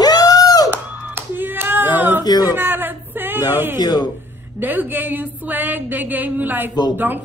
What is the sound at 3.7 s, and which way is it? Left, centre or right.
Speech, left.